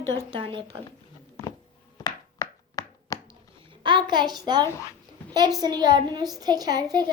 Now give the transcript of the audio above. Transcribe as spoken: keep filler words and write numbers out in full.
Dört tane yapalım. Arkadaşlar, hepsini gördünüz teker teker.